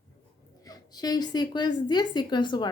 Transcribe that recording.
সেই সিকোয়েন্স দিয়ে sequence work.